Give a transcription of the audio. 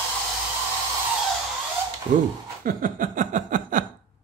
Ooh.